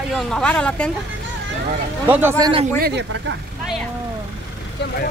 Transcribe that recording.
Yo una vara la tengo. Dos docenas y media para acá. Vaya.